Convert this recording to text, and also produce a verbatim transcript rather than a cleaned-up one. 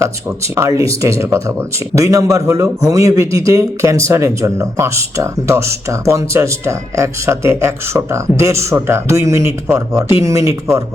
কাজ করছি, আর্লি স্টেজের কথা বলছি। দুই নাম্বার হলো হোমিওপ্যাথিতে ক্যান্সারের জন্য পাঁচটা, দশটা, পঞ্চাশটা, একসাথে একশোটা, দেড়শোটা, দুই মিনিট পর পর, তিন মিনিট পর।